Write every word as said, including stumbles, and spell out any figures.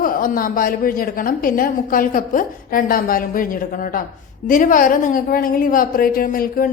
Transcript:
ഒന്നാം പാൽ പിഴിഞ്ഞെടുക്കണം, പിന്നെ മുക്കാൽ കപ്പ് രണ്ടാം പാലും പിഴിഞ്ഞെടുക്കണം കേട്ടോ. ഇതിന് പകരം നിങ്ങൾക്ക് വേണമെങ്കിൽ ഇവാപ്പറേറ്റഡ് മിൽക്ക്.